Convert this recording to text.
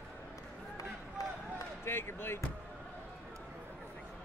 Jake, you're bleeding.